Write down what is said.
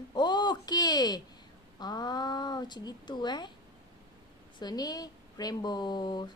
Okey. Ah, macam gitu eh. So ni rainbow.